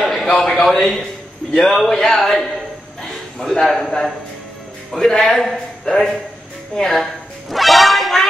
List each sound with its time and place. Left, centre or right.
0.0 s a sound: centre
0.7 s a man's voice: centre
4.9 s a man's voice: centre
6.7 s a woman's voice: centre
7.0 s speech: centre